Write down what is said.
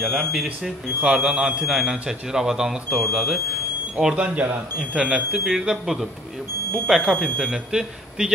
Gələn birisi yuxarıdan antena ilə çəkilir, avadanlıq da oradadır. Oradan gələn internetdir, biri də budur. Bu backup internetdir. Digər